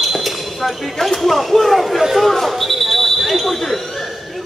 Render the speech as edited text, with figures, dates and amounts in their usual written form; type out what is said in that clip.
Salpica, ahí juega, juega rápido, sobra. ¿Y por qué?